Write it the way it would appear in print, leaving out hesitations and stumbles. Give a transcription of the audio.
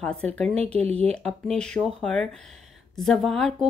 हासिल करने के लिए अपने शौहर ज़वार को।